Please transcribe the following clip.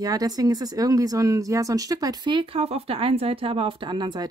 Ja, deswegen ist es irgendwie so ein Stück weit Fehlkauf auf der einen Seite, aber auf der anderen Seite.